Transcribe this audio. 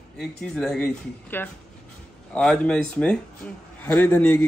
एक चीज रह गई थी। क्या? आज मैं इसमें हरे धनिए की।